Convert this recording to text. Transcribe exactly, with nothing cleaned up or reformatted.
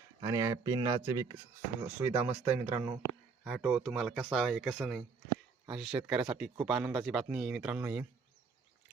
आणि पिनाची बी सु- सुविधा मस्त आहे मित्रांनो. ॲटो तुम्हाला कसा आहे, कसं नाही, अशा शेतकऱ्यासाठी खूप आनंदाची बातमी आहे मित्रांनो ही.